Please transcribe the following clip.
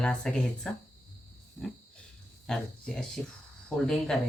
असं घ्यायचं, अशी फोल्डिंग करायची.